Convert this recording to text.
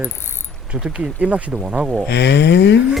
주특기 입낚시도 못하고.